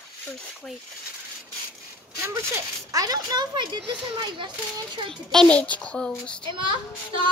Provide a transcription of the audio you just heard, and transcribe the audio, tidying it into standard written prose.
Earthquake. Number 6. I don't know if I did this in my wrestling intro today. Image closed. Emma, stop.